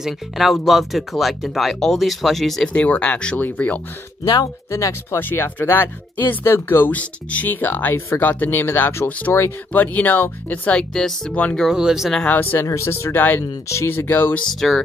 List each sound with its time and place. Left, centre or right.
0.0 s speech: centre
2.7 s speech: centre
4.2 s speech: left
4.6 s speech: left
5.2 s speech: left; by 11.3 s centre
11.7 s speech: centre
12.3 s speech: left
12.6 s speech: left
14.4 s speech: centre